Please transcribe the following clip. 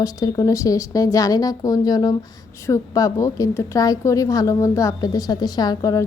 কষ্টের কোনো শেষ নেই। জানি না কোন জনম সুখ পাবো, কিন্তু ট্রাই করি ভালো মন্দ আপনাদের সাথে শেয়ার করার।